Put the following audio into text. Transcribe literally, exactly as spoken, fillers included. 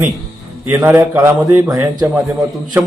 येणाऱ्या काळामध्ये भैयांच्या माध्यमातून शंभर.